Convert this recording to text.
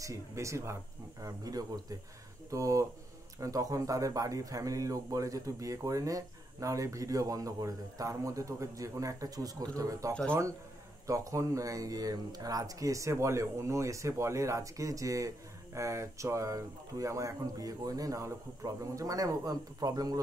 বেশিরভাগ ভিডিও করতে। তো তখন তাদের বাড়ির ফ্যামিলির লোক বলে যে তুই বিয়ে করে নে, নাহলে ভিডিও বন্ধ করে দে, তার মধ্যে তোকে যে কোনো একটা চুজ করতে হবে। তখন রাজকে এসে বলে, অনু এসে বলে রাজকে যে তুই আমায় এখন বিয়ে করে নে, নাহলে খুব প্রবলেম হচ্ছে, মানে প্রবলেমগুলো।